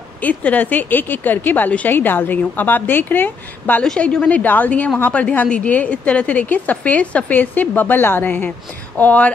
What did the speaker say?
इस तरह से एक एक करके बालूशाही डाल रही हूँ। अब आप देख रहे हैं बालूशाही जो मैंने डाल दी है वहाँ पर ध्यान दीजिए, इस तरह से देखिए सफ़ेद सफ़ेद से बबल आ रहे हैं। और